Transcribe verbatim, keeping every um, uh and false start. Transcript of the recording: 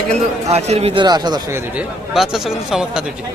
কিন্তু আশির ভিতরে আসা দর্শকের দুটি বাচ্চা কিন্তু চমৎকার দুটি।